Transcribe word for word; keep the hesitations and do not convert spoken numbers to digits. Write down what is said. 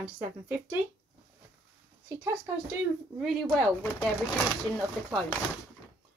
To seven fifty. See, Tesco's do really well with their reducing of the clothes.